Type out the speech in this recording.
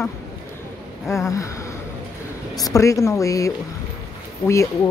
Спрыгнул и